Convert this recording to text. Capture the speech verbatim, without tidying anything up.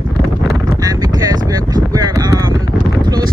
And because we're, we're um, close.